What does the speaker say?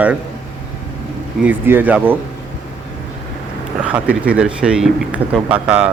নিচ দিয়ে যাব হাতিরঝিলের সেই বিখ্যাত বাঁকা